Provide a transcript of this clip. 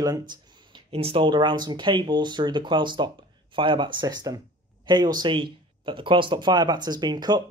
Installed around some cables through the Qualstop Firebat system. Here you'll see that the Qualstop Firebat has been cut.